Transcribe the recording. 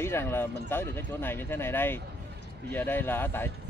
Rằng là mình tới được cái chỗ này như thế này đây. Bây giờ đây là ở tại.